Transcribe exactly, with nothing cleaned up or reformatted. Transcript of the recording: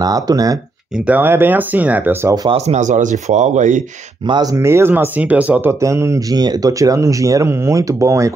Né? Então é bem assim, né, pessoal? Eu faço minhas horas de folga aí, mas mesmo assim, pessoal, tô tendo um dinheiro, tô tirando um dinheiro muito bom aí.